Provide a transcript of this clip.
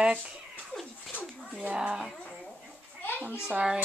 Yeah. I'm sorry.